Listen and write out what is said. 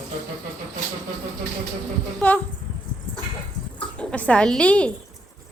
சளி.